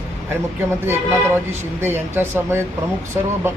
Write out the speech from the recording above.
आणि मुख्यमंत्री एकनाथरावजी शिंदे यांच्यासमवेत प्रमुख सर्व.